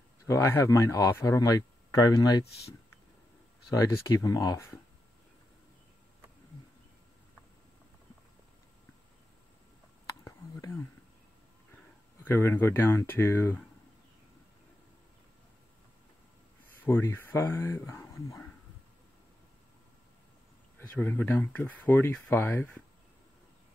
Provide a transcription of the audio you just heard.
So I have mine off. I don't like driving lights, so I just keep them off. Come on, go down. Okay, we're going to go down to 45. Oh, one more. So we're going to go down to 45.